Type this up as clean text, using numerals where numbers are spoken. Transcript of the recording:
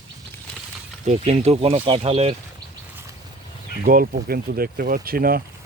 তো কিন্তু কোনো কাঁঠালের গল্প কিন্তু দেখতে পাচ্ছি না।